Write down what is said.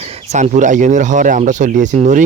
চানপুর আইয়নের হরে আমরা চলি আছি।